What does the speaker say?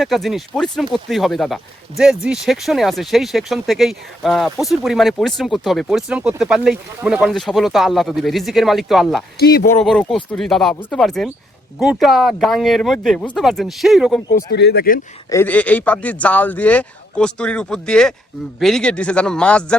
একটা জিনিস পরিশ্রম করতেই হবে দাদা, যে যে সেকশনে আছে সেই সেকশন থেকেই প্রচুর পরিমাণে পরিশ্রম করতে হবে। পরিশ্রম করতে পারলেই মনে করেন যে সফলতা আল্লাহ তো দিবে, রিজিকের মালিক তো আল্লাহ। কি বড় বড় কস্তুরি দাদা, বুঝতে পারছেন, গোটা গাঙের মধ্যে, বুঝতে পারছেন, সেই রকম কস্তুরি। এই দেখেন, এই পাত দিয়ে জাল দিয়ে কস্তুরির উপর দিয়ে ব্যারিকেড দিছে যেন মাছ যেন।